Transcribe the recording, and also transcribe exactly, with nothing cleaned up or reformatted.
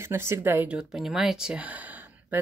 Навсегда идет, понимаете?